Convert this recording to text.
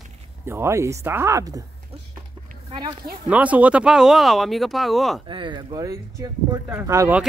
Ó, esse tá rápido. Carioquinha. Nossa, o outro parou lá, o amigo parou. É, agora ele tinha que cortar. Agora que